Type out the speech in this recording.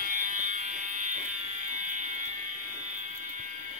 (no speech)